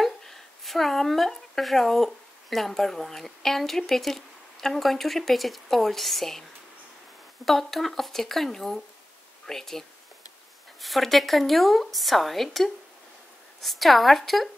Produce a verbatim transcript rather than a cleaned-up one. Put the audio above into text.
From row number one and repeat it. I'm going to repeat it all the same. Bottom of the canoe ready. For the canoe side, start.